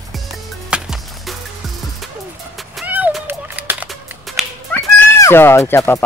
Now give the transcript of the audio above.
Все, он тебя папа.